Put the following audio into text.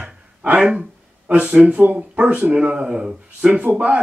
I'm a sinful person in a sinful body.